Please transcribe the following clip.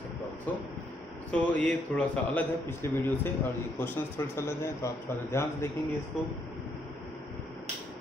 Also. So ये थोड़ा सा अलग है पिछले वीडियो से और ये क्वेश्चंस थोड़ा सा अलग हैं, तो आप थोड़ा सा ध्यान से देखेंगे इसको।